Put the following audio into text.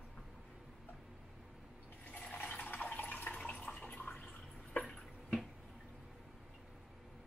(no speech)